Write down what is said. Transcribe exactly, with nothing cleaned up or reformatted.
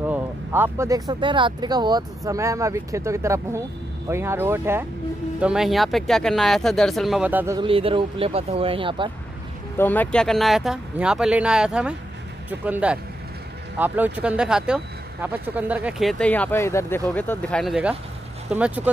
तो आपको देख सकते हैं रात्रि का बहुत समय है, मैं अभी खेतों की तरफ हूँ और यहाँ रोड है। तो मैं यहाँ पे क्या करना आया था दरअसल मैं बताता चलूँ, इधर उपले पता हुए हैं यहाँ पर। तो मैं क्या करना आया था, यहाँ पर लेना आया था मैं चुकंदर। आप लोग चुकंदर खाते हो? यहाँ पर चुकंदर का खेत है, यहाँ पर इधर देखोगे तो दिखाई नहीं देगा। तो मैं चुकंदर।